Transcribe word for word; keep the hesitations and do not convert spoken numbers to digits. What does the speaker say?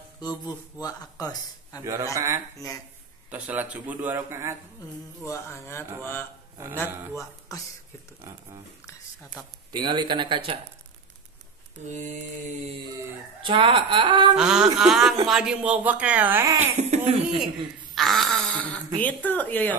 Subuh wa akos. Dua rakaat. Nya. Tos salat subuh dua rakaat. Wa angat wa unat wa kos gitu. Heeh. Kas atap. Tingali kana kaca. Wih. Caang. Ah, ah, madi mau bakele. Ah, gitu. Iya ya.